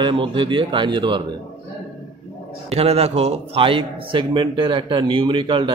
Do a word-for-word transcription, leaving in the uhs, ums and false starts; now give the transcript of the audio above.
মধ্যে দিয়ে কারেন্ট যেতে পারবে। এখানে দেখো, ফাইভ সেগমেন্টের একটা নিউমেরিক্যাল।